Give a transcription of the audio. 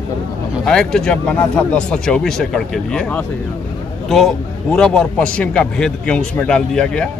Act जब बना था 1024 एकड़ के लिए, तो पूरब और पश्चिम का भेद क्यों उसमें डाल दिया गया?